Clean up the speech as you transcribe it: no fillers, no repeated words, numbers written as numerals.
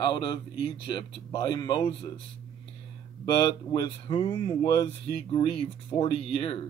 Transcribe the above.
Out of Egypt by Moses. But with whom was he grieved 40 years?